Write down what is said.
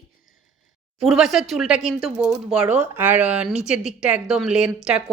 পূর্বাশার চুলটা কিন্তু বহুত বড়, আর নিচের দিকটা একদম লেন্থটা।